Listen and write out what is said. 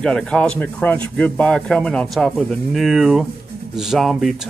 Got a Cosmic Crunch goodbye coming on top of the new Zombie.